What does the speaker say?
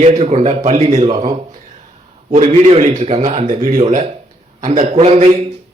ஏற்றுக்கொண்ட பள்ளி நிர்வாகம் ஒரு வீடியோ வெளியிட்டிருக்காங்க. அந்த வீடியோவில் அந்த குழந்தை